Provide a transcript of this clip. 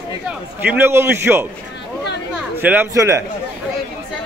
Kimle konuşuyor? Selam söyle.